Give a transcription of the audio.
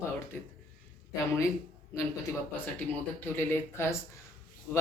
आवडते, त्यामुळे गणपती बाप्पासाठी मोदक ठेवलेले आहेत खास.